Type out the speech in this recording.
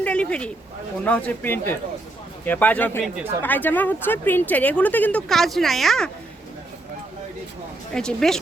Delivery. ওনা হচ্ছে printed, পায়জামা printed. পায়জামা হচ্ছে প্রিন্টের, এগুলোতে কিন্তু কাজ নাই। হ্যাঁ, এই যে বেশ।